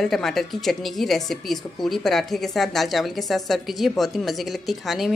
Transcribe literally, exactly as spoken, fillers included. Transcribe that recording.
टमाटर की चटनी की रेसिपी। इसको पूरी पराठे के साथ, दाल चावल के साथ सर्व कीजिए, बहुत ही मज़े की लगती है खाने में।